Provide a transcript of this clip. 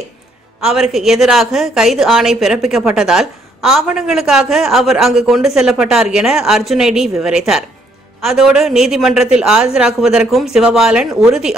அவருக்கு எதிராக கைது ஆணை பிறப்பிக்கப்பட்டதால் ஆவணங்களுக்காக அவர் அங்கு கொண்டு செல்லப்பட்டார் என அர்ஜுனைடி விவரித்தார். அதோடு நீதிமன்றத்தில் ஆஜராக்குவதற்கும் சிவபாலன் உறுதி